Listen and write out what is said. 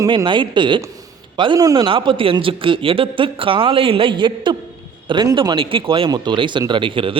Night 11:45க்கு எடுத்து காலையில் 8:02 மணிக்கு கோயம்புத்தூரை சென்றடைகிறது.